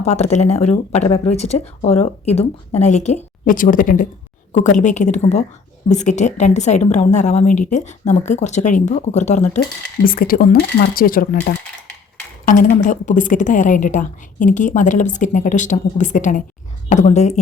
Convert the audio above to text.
പാത്രത്തിൽ തന്നെ ഒരു ബട്ടർ പേപ്പർ വെച്ചിട്ട് ഓരോ ഇതും ഞാൻ അതിലേക്ക് വെച്ച് കൊടുത്തിട്ടുണ്ട്. കുക്കറിൽ ബേക്ക് ചെയ്തെടുക്കുമ്പോൾ ബിസ്ക്കറ്റ് രണ്ട് സൈഡും ബ്രൗൺ നിറാവാൻ വേണ്ടിയിട്ട് നമുക്ക് കുറച്ച് കഴിയുമ്പോൾ കുക്കർ തുറന്നിട്ട് ബിസ്ക്കറ്റ് ഒന്ന് മറിച്ച് വെച്ച് കൊടുക്കണം കേട്ടോ. അങ്ങനെ നമ്മുടെ ഉപ്പ് ബിസ്ക്കറ്റ് തയ്യാറായിട്ടുണ്ട് കേട്ടോ. എനിക്ക് മധുരമുള്ള ബിസ്ക്കറ്റിനെക്കാട്ടും ഇഷ്ടം ഉപ്പ് ബിസ്ക്കറ്റാണ്. അതുകൊണ്ട്.